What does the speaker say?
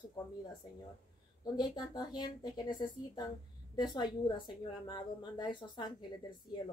Su comida, Señor. Donde hay tanta gente que necesitan de su ayuda, Señor amado, manda a esos ángeles del cielo.